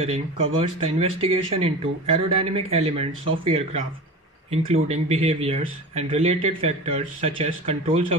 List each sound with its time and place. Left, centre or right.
0.0 s speech: centre
4.8 s speech: centre